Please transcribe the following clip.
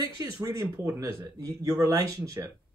Actually, it's really important, isn't it? Your relationship.